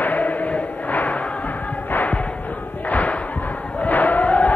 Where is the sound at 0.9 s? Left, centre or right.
Left.